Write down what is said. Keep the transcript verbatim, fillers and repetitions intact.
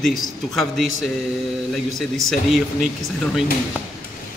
This to have this, uh, like you said, this series of Nikes, I don't know in English.